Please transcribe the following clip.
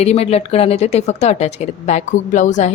Readymade लटकन आले होते, ते फक्त अटॅच केले. Back hook blouse आहे.